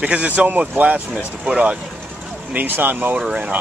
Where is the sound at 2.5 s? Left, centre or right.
Right.